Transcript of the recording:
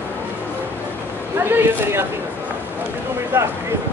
Tjetër i Athinës.